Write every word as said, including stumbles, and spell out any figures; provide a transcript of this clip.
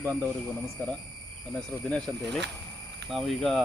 ಬಾಂಧವರಿಗೂ ನಮಸ್ಕಾರ. ನನ್ನ ಹೆಸರು ದಿನೇಶ್ ಅಂತೇಳಿ. ನಾವೀಗ.